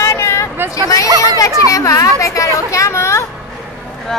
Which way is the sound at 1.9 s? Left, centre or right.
Left.